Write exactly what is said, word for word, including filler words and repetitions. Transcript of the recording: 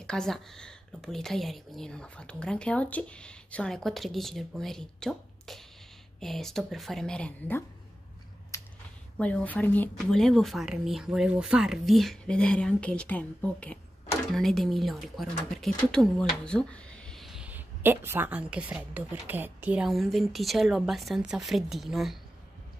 Casa l'ho pulita ieri, quindi non ho fatto un granché oggi. Sono le quattro e dieci del pomeriggio e sto per fare merenda. Volevo farmi, volevo farmi, volevo farvi vedere anche il tempo, che non è dei migliori qua a Roma perché è tutto nuvoloso e fa anche freddo perché tira un venticello abbastanza freddino.